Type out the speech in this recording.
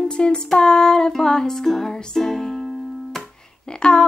In spite of what his scars say. And I